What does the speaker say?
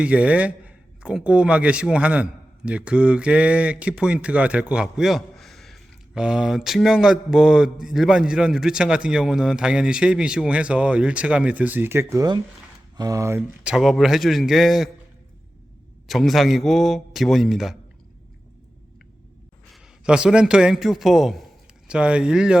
보이게 꼼꼼하게 시공하는 이제 그게 키포인트가 될 것 같고요. 측면과 뭐 일반 이런 유리창 같은 경우는 당연히 shaving 시공해서 일체감이 들 수 있게끔 작업을 해주는 게 정상이고 기본입니다. 자, 쏘렌토 MQ4. 자, 1년.